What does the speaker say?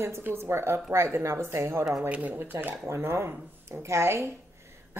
Pentacles were upright, then I would say, hold on, wait a minute, what y'all got going on? Okay?